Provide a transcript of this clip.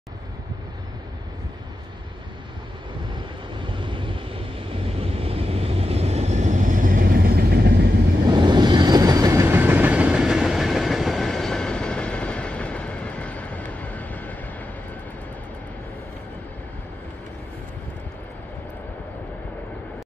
(no speech)